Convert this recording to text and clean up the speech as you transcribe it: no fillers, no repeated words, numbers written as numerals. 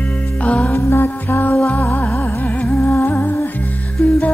あなたは。